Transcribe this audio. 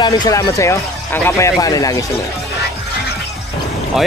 Maraming salamat sa iyo. Ang kapayapaan ay lagi sumunod. O.